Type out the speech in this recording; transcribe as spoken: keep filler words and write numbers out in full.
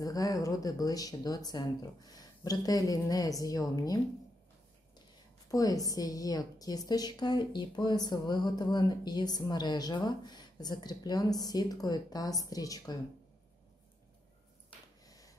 Здвигає груди ближче до центру. Бретелі не зйомні. В поясі є кісточка і пояс виготовлений із мережева, закріплен сіткою та стрічкою.